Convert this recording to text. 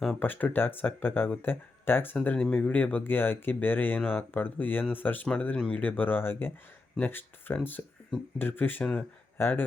First tags ಹಾಕಬೇಕಾಗುತ್ತೆ. Tags ಅಂದರೆ ನಿಮ್ಮ ವಿಡಿಯೋ ಬಗ್ಗೆ ಹಾಕಿ, ಬೇರೆ ಏನೂ ಹಾಕ್ಬಾರ್ದು. ಏನು ಸರ್ಚ್ ಮಾಡಿದ್ರೆ ನಿಮ್ಮ ವಿಡಿಯೋ ಬರೋ ಹಾಗೆ. Next friends, description add.